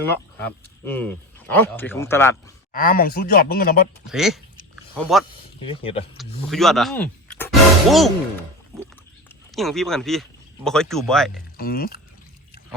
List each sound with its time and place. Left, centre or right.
0.4 s speech: centre
2.7 s speech: left
4.0 s speech: centre
5.3 s speech: centre
6.1 s speech: centre
9.6 s speech: centre
11.5 s speech: left